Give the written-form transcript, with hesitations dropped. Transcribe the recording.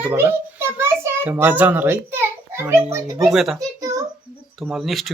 बघा, त्यामुळे आज जाणार आहे आणि बघूया आता तुम्हाला नेक्स्ट.